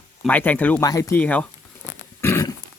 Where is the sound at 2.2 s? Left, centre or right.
Centre.